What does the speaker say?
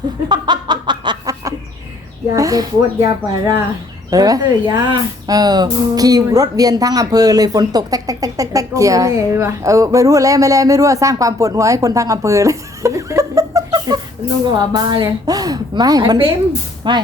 ยาแก้ปวดยาปารา เห็นไหม เออยา เออขี่รถเวียนทั้งอำเภอเลยฝนตกแต๊กแต๊กแต๊กแต๊กแต๊กเกียร์ ก็ไม่เลยว่ะ เออไม่รู้แล้วไม่แล้วไม่รู้ว่าสร้างความปวดหัวให้คนทั้งอำเภอเลย นุ่งก็ว่าบ้าเลย ไม่มัน ไอ้ปิ๊ม ไม่